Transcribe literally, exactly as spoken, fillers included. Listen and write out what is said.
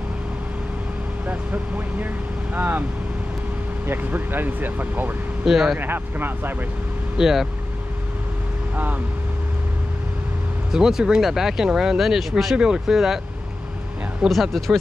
Best hook point here. Um, yeah, because I didn't see that fucking culvert. We are Yeah. gonna have to come out sideways. Yeah. Um, Because once we bring that back end around, then it sh we should be able to clear that. Yeah. We'll just have to twist.